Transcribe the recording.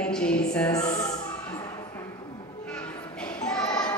Jesus.